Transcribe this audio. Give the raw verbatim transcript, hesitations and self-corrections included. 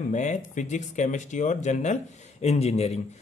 Math, physics, chemistry और general engineering.